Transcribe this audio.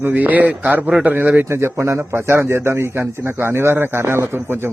నువ్వు ఏ కార్పొరేటర్ నిలబెట్టినా చెప్పండి అన్న, ప్రచారం చేద్దాం. ఈ కానీ నాకు అనివార్య కారణాలతో కొంచెం.